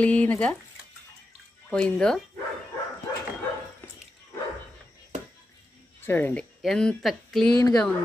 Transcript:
క్లీన్గా పోయిందో చూడండి, ఎంత క్లీన్గా ఉందో.